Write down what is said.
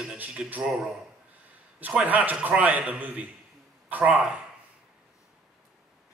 That she could draw on. It's quite hard to cry in the movie. Cry.